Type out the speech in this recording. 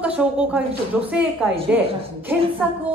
岡商工会議所女性会で検索を。